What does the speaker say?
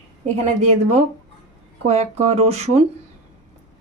এখানে দিয়ে দেবো কয়েক রসুন।